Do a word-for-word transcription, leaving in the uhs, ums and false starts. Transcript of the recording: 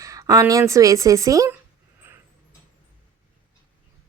Onions వేసేసి.